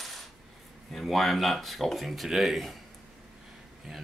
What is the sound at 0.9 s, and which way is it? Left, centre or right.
Speech, centre.